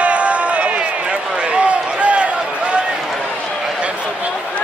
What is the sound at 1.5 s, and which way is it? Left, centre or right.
Run, right.